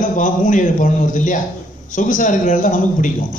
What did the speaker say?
3, 7, 11 வருது இல்லையா? சொகுசாக இருக்கிற வேலை தான் நமக்கு பிடிக்கும்.